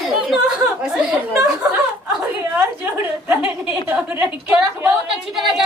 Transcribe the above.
ऐसे नहीं। अरे आज जोड़ता नहीं हमरा। तोरा के बहुत अच्छी तरह।